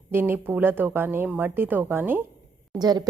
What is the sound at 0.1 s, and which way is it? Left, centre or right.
A woman's voice, right.